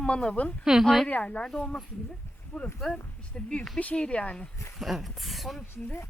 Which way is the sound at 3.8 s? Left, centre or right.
Left.